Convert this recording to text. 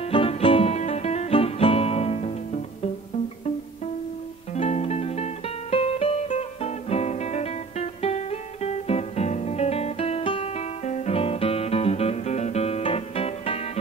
(no speech)